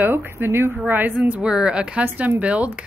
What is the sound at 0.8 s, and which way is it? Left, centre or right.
Speech, right.